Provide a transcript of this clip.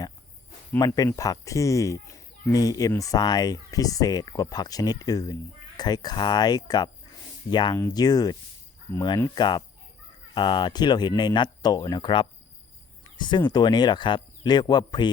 มันเป็นผักที่มีเอนไซม์พิเศษกว่าผักชนิดอื่น คล้ายๆกับ ยางยืด เหมือนกับ ที่เราเห็นในนัตโตะนะครับ ซึ่งตัวนี้แหละครับเรียกว่าพรี